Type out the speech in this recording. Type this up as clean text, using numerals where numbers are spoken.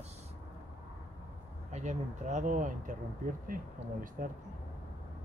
Hayan entrado a interrumpirte, a molestarte.